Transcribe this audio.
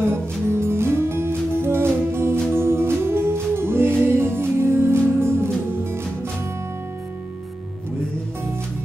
Blue with you. With